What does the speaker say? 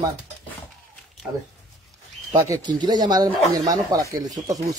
A ver. Para que quien quiera llamar a mi hermano para que le surta su